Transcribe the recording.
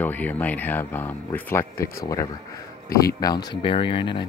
Here might have Reflectix or whatever, the heat bouncing barrier in it.